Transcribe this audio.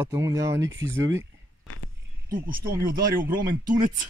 Му няма никакви зъби. Току-що ми удари огромен тунец.